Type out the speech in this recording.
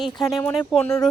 এখানে মনে হয় 15।